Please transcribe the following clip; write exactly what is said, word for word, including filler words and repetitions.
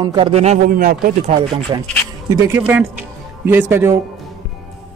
कर देना है, वो भी मैं आपको दिखा देता हूँ फ्रेंड्स। ये देखिए फ्रेंड्स, ये इसका जो।